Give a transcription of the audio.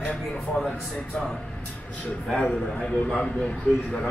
And being a father at the same time? Shit valid. Like, I ain't gonna lie, I'm going crazy. Like,